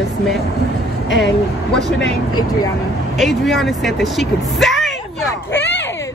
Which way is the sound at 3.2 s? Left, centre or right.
Centre.